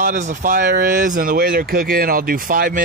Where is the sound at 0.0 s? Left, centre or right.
Right.